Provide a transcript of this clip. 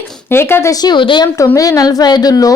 ఏకాదశి ఉదయం 9:45.